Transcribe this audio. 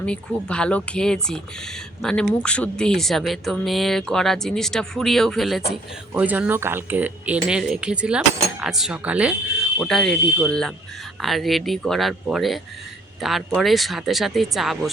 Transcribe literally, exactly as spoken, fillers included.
আমি খুব ভালো খেয়েছি, মানে মুখ শুদ্ধি হিসাবে। তো মেয়ের করা জিনিসটা ফুরিয়েও ফেলেছি, ওই জন্য কালকে এনে রেখেছিলাম, আজ সকালে ওটা রেডি করলাম। আর রেডি করার পরে তারপরে সাথে সাথেই চা বস।